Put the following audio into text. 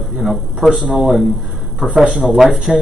Personal and professional life change.